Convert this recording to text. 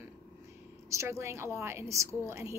Struggling a lot in his school, and he